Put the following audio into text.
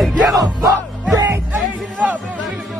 Give a fuck.